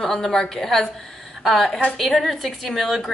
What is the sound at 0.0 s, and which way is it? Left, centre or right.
A woman's voice, centre.